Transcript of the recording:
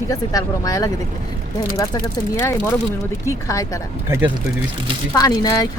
ঠিক আছে, তারপর মায়া লাগে দেখলে। দেখেন বাচ্চা কাচ্চা নিয়ে এই মরুভূমির মধ্যে কি খায় তারা। খাইতেছে তো, বিস্কুট দিছি। পানি নাই।